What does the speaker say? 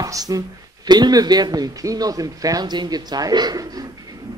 Filme werden in Kinos, im Fernsehen gezeigt.